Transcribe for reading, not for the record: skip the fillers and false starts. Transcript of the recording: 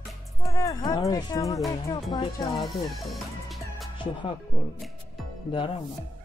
চোরের হাত আরে থেকে আমাকে কেউ সুন্দরী, আমি তোমাকে একটা বাঁচাও। আদর করবো, সোহাগ করবো, দাঁড়াও না।